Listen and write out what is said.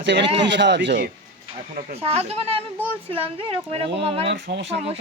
মানে কি সাহায্য? এখন আপনার সাহায্য মানে আমি বলছিলাম যে এরকম এরকম আমার সমস্যা।